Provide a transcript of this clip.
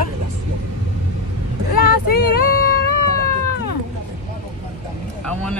La Sirena! I want